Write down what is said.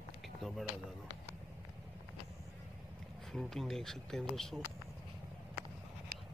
कितना बड़ा दाना। फ्रूटिंग देख सकते हैं दोस्तों।